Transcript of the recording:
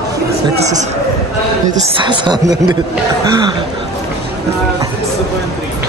Ito sa.